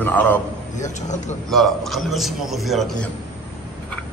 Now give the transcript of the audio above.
عرب. لا خلي بس من الظفيره اثنين.